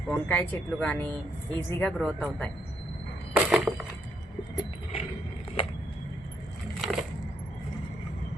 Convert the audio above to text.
వంకాయ చెట్లు కానీ ఈజీగా గ్రోత్ అవుతాయి.